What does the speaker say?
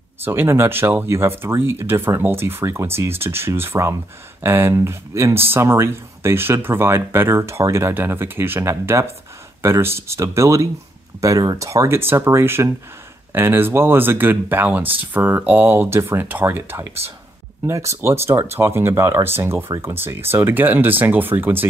So in a nutshell, you have three different multifrequencies to choose from, and in summary, they should provide better target identification at depth, better stability, better target separation, and as well as a good balance for all different target types. Next, let's start talking about our single frequency. So to get into single frequency,